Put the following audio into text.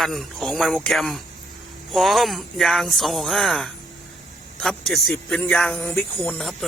ของไมโมแกรม พร้อมยาง 265/70 เป็นยางบิ๊กโฮนนะครับตัว